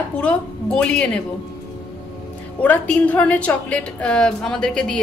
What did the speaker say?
পুরো গলিয়ে নেব। ওরা 3 ধরনের চকলেট আমাদেরকে দিয়ে।